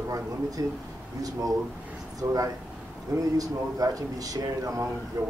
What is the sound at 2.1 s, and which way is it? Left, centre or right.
Speech, right.